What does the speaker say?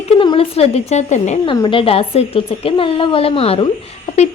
നമ്മൾ ശ്രദ്ധിച്ചാൽ തന്നെ നമ്മുടെ ഡാർക്ക് സർക്കിൾസൊക്കെ നല്ലപോലെ മാറും. അപ്പോൾ.